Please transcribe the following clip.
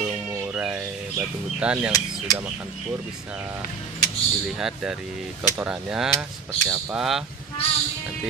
Murai batu hutan yang sudah makan pur bisa dilihat dari kotorannya seperti apa. Nanti.